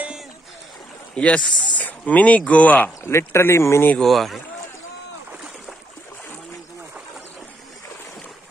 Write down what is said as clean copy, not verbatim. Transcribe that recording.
Yes, mini Goa, literally mini Goa है।